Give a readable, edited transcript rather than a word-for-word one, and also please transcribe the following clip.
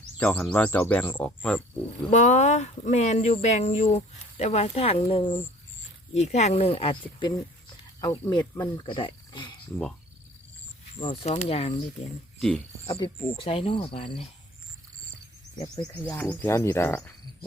เจ้าหันว่าเจ้าแบ่งออกมาปลูกอยู่ บ่แมนอยู่แบ่งอยู่ แต่ว่าทางหนึ่งอีกทางหนึ่งอาจจะเป็นเอาเม็ดมันก็ได้ บ่ บ่สองอย่างนี่เดียว ติ เอาไปปลูกใส่นอบานนี่อย่าไปขยาย ปลูกแถวนี้ล่ะ